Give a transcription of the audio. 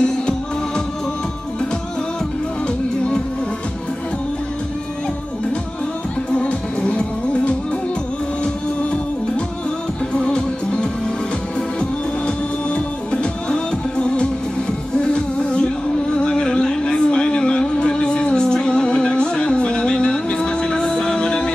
Yo, I got a light like Spider-Man, 'cause this is a stranger production. Phenomenon, me smashing on the sound.